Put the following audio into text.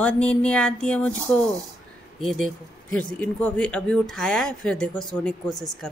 बहुत नींद नहीं आती है मुझको। ये देखो फिर इनको अभी अभी उठाया है, फिर देखो सोने की कोशिश कर।